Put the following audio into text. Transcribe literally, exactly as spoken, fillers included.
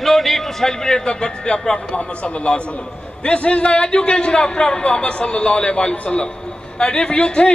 No need to celebrate the birthday of Prophet Muhammad sallallahu alaihi wasallam. This is the education of Prophet Muhammad sallallahu alaihi wasallam. And if you think